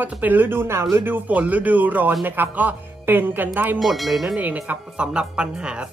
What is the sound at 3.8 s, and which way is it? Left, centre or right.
Speech, centre.